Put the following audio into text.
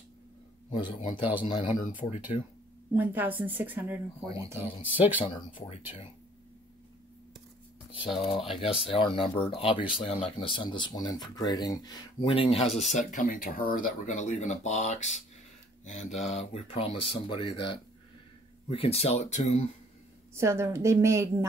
What is it, 1,942? 1,642. 1,642. So I guess they are numbered. Obviously, I'm not going to send this one in for grading. Winning has a set coming to her that we're going to leave in a box. And we promised somebody that we can sell it to them. So they made